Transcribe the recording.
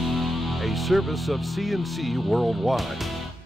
A service of C&C Worldwide.